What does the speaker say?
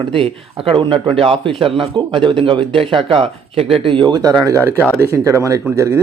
అక్కడ ఉన్నటువంటి ఆఫీసర్లకు, అదేవిధంగా విద్యాశాఖ సెక్రటరీ యోగితారాణి గారికి ఆదేశించడం అనేటువంటి జరిగింది.